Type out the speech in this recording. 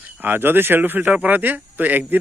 আৰু যদি চেলু ফিল্টাৰৰ পৰা দিয়ে তো একদিন।